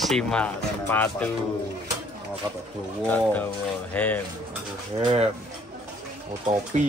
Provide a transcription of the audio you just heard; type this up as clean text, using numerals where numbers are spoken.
Maksimal sepatu. Oh, katok dawa. Dawa hem. Hem. Oh, topi.